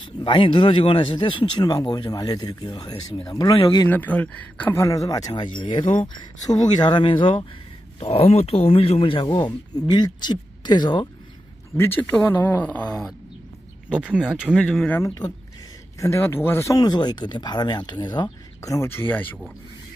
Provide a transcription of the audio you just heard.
많이 늘어지거나 했을 때 순치는 방법을 좀 알려드리도록 하겠습니다. 물론 여기 있는 별 캄파눌라도 마찬가지죠. 얘도 수북이 자라면서 너무 또 오밀조밀 자고 밀집돼서 밀집도가 너무 높으면 조밀조밀하면 또 이런 데가 녹아서 썩는 수가 있거든요. 바람이 안 통해서. 그런 걸 주의하시고.